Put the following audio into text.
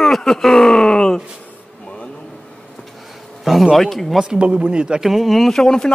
Mano. Olha que, nossa, que bagulho bonito. É que não chegou no final.